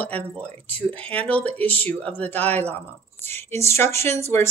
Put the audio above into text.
Envoy to handle the issue of the Dalai Lama. Instructions were